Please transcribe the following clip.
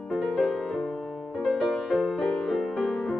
(no speech)